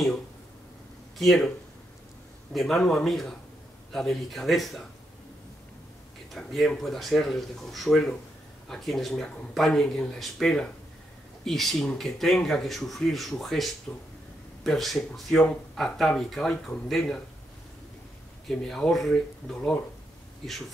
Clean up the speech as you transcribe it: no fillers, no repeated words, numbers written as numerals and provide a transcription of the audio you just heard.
Quiero, de mano amiga, la delicadeza, que también pueda serles de consuelo a quienes me acompañen en la espera, y sin que tenga que sufrir su gesto persecución atávica y condena, que me ahorre dolor y sufrimiento.